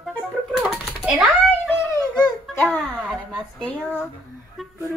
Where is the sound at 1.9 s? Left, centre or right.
Centre.